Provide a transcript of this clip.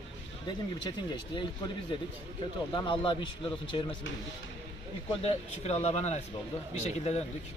Dediğim gibi çetin geçti. İlk golü biz dedik. Kötü oldu ama Allah'a bin şükürler olsun, çevirmesini bildik. İlk golde şükür Allah'a bana nasip oldu. Bir şekilde döndük.